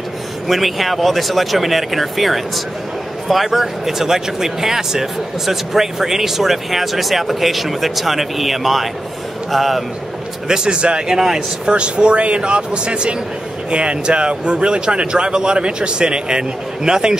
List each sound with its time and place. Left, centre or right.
0.5 s speech: centre
3.5 s speech: centre
10.5 s speech: right
11.1 s speech: centre
11.7 s speech: right